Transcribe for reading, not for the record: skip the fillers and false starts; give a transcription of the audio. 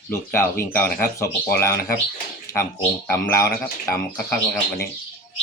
ลูดเก้าวิ่งเก้านะครับสปปลาวนะครับทำโค้งตำลาวนะครับตำคักๆนะครับวันนี้